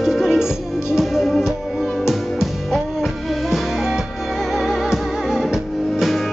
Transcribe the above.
Qu'il collectionne, qu'il renouvelle. Elle.